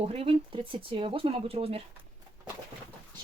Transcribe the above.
Гривень, 38, мабуть, розмір.